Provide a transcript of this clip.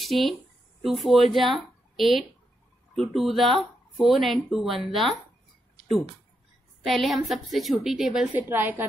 16, 2 4 जा 8, 2 2 जा 4 एंड 2 1 जा 2। पहले हम सबसे छोटी टेबल से ट्राई करते।